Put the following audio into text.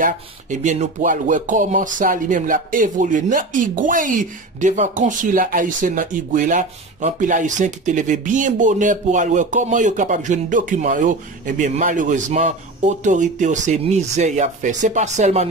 Ebyen nou pral wè kòman sa li menm l ap evolye nan Higüey, devan konsila ayisyen nan Higüey la. Anpil Ayisyen ki te leve byen bonè pou al wè kòman yo kapab jwenn dokiman yo. Ebyen malerezman otorite yo se mizè y ap fè. Se pa sèlman.